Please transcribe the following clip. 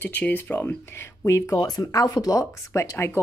To choose from. We've got some Alphablox, which I got